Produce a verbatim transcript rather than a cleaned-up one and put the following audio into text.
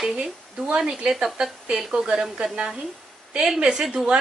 हैं। धुआं निकले तब तक तेल को गरम करना है। तेल में से धुआं।